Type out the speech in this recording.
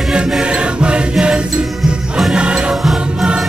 Tegemea Mwenyezi, wanayo amani.